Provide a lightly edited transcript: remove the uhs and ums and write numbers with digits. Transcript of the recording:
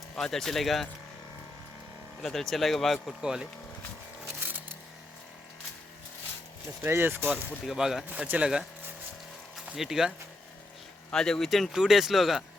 బాగా తడిచేలాగా, ఇలా తడిచేలాగా బాగా కొట్టుకోవాలి. ఇలా స్ప్రే చేసుకోవాలి పూర్తిగా బాగా తడిచేలాగా నీట్గా. అది వితిన్ 2 డేస్లోగా.